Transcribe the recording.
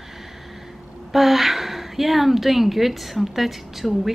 But yeah, I'm doing good. I'm 32 weeks.